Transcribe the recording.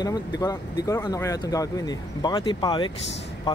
Di ko alam ano kaya itong gagawin eh. Baka ito yung Pawex.